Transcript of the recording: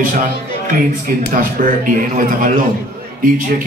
Clean Skin Tash birthday, you know it's a love. DJ.